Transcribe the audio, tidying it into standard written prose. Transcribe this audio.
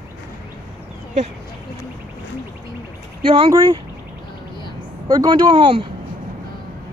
Yeah. You hungry? Yes. We're going to a home.